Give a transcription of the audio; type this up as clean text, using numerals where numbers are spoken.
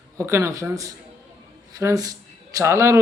ఓకేనా friends? Friends, చాలా.